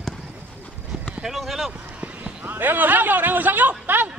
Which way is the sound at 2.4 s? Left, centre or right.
Right.